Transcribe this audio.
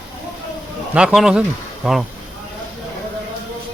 નાખવાનો છે ને ધાણો.